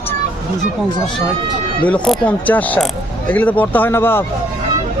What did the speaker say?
250 60। 2 লক্ষ 50 60। এগুলো তো পড়তে হয় না বাপ।